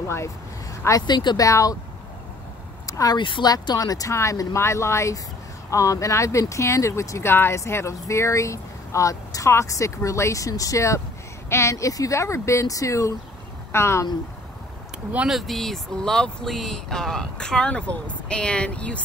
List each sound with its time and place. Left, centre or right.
0.0 s speech: left
1.0 s speech: left
2.9 s a sound: left
3.2 s speech: left
3.4 s speech: left
15.2 s speech: centre